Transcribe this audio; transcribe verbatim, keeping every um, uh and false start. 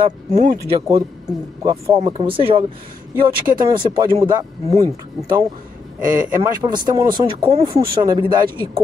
Muito de acordo com a forma que você joga. E o hotkey também você pode mudar muito. Então é, é mais para você ter uma noção de como funciona a habilidade e como